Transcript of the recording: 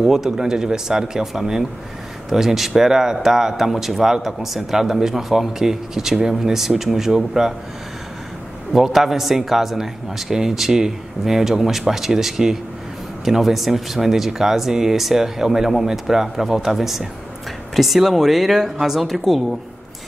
Outro grande adversário que é o Flamengo. Então a gente espera estar motivado, estar concentrado da mesma forma que tivemos nesse último jogo para voltar a vencer em casa, né? Acho que a gente vem de algumas partidas que não vencemos, principalmente dentro de casa, e esse é o melhor momento para voltar a vencer. Priscila Moreira, Razão Tricolor.